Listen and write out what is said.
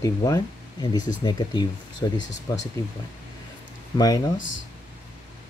1, and this is negative, so this is positive 1. Minus.